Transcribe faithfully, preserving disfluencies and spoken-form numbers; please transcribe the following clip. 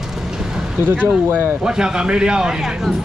这个就有诶。我听讲要了。